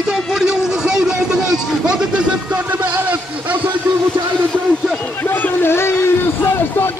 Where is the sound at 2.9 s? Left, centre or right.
Right.